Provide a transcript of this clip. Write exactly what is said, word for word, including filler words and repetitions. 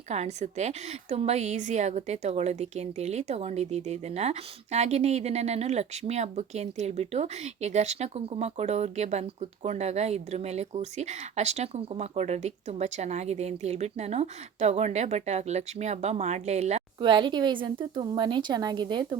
ಕಾಣಿಸುತ್ತೆ, ತುಂಬ ಈಸಿ ಆಗುತ್ತೆ ತೊಗೊಳೋದಕ್ಕೆ ಅಂತೇಳಿ ತೊಗೊಂಡಿದ್ದಿದ್ದು ಇದನ್ನು. ಹಾಗೆಯೇ ಇದನ್ನು ನಾನು ಲಕ್ಷ್ಮಿ ಹಬ್ಬಕ್ಕೆ ಅಂತೇಳ್ಬಿಟ್ಟು ಈಗ ಅರ್ಶಿನ ಕುಂಕುಮ ಕೊಡೋರಿಗೆ ಬಂದು ಕುತ್ಕೊಂಡಾಗ ಇದ್ರ ಮೇಲೆ ಕೂರಿಸಿ ಅರ್ಶಿನ ಕುಂಕುಮ ಕೊಡೋದಕ್ಕೆ ತುಂಬ ಚೆನ್ನಾಗಿದೆ ಅಂತ ಹೇಳ್ಬಿಟ್ಟು ನಾನು ತೊಗೊಂಡೆ. ಬಟ್ ಲಕ್ಷ್ಮಿ ಹಬ್ಬ ಮಾಡಲೇ ಇಲ್ಲ. ಕ್ವಾಲಿಟಿ ವೈಸ್ ಅಂತೂ ತುಂಬಾ ಚೆನ್ನಾಗಿದೆ. ತುಂಬ.